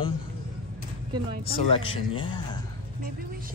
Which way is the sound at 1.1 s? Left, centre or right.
Centre.